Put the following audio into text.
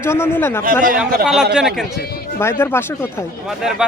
জন্য নিলেন আপনারা? আমরা পালার জন্য কিনছি। ভাইদের বাসা কোথায়? আমাদের।